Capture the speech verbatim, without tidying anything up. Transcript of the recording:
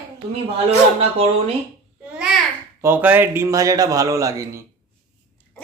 তুমি ভালো রান্না করোনি? না। পকায়ের ডিম ভাজাটা ভালো লাগেনি।